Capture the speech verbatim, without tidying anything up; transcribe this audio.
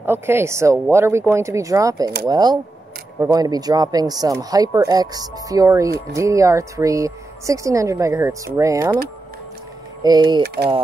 Okay, so what are we going to be dropping? Well, we're going to be dropping some HyperX Fury D D R three sixteen hundred megahertz RAM, a uh,